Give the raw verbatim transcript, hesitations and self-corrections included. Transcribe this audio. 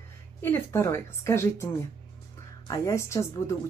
Или второй? Скажите мне. А я сейчас буду